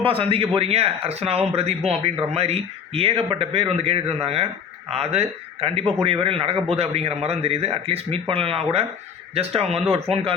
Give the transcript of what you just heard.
சந்திக்க போகிறீங்க அர்ச்சனாவும் பிரதீப்பும் அப்படின்ற மாதிரி ஏகப்பட்ட பேர் வந்து கேட்டுட்டு இருந்தாங்க. அது கண்டிப்பாக கூடிய வரையில் நடக்க போகுது அப்படிங்கிற மாதிரி தான் தெரியுது. At least meet பண்ணலனா கூட ஜஸ்ட் அவங்க வந்து ஒரு ஃபோன் கால்.